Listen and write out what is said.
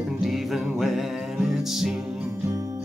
And even when it seemed